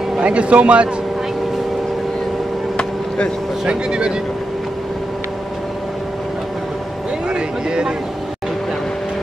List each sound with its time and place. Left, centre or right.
0.2 s a man's voice: right
3.6 s a man's voice: right
7.2 s a man's voice: right